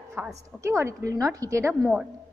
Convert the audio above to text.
fast, okay, or it will not heated up more.